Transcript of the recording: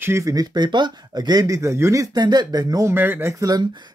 in this paper. Again, this is a unit standard. There's no merit and excellence.